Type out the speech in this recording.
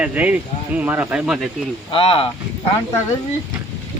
જઈ હું મારા ભાઈબંધે કર્યું. હા, કાંતા દેવી.